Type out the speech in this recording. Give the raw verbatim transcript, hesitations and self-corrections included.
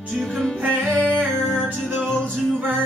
To compare to those who've earned.